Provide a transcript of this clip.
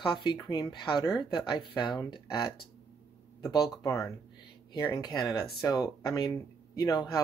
Coffee cream powder that I found at the Bulk Barn here in Canada. So, I mean, you know how